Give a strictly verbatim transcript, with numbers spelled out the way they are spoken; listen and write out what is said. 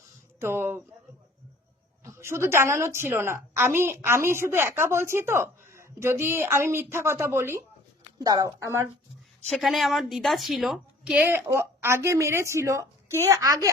তো শুধু জানানো ছিল না, আমি আমি শুধু একা বলছি তো, যদি আমি মিথ্যা কথা বলি, দাঁড়াও, আমার সেখানে আমার দিদা ছিল, কে ও আগে মেরেছিল, কে আগে।